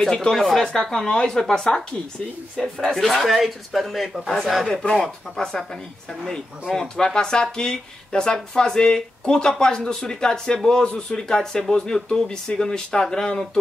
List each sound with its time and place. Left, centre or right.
0.0 s speech: centre
2.9 s speech: centre